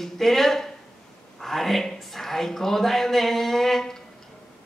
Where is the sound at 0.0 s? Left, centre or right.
Centre.